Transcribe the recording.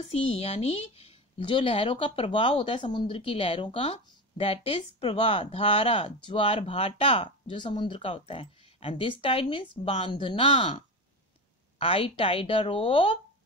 सी यानी जो लहरों का प्रवाह होता है, समुद्र की लहरों का, that is प्रवाह, धारा, ज्वार भाटा जो समुद्र का होता है। And this Tide means बांधना। I tied a rope.